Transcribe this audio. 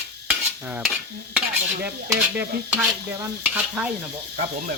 ครับ แบบพริกไทยแบบมันผัดไทยนะบ่ ครับผมแบบ